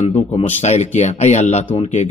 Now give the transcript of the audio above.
बंदों को मुश्तइल किया। अय अल्लाह, तू उनके।